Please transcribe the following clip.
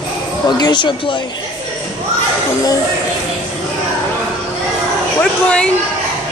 What game should I play? We're playing.